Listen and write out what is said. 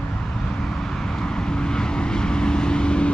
(no speech)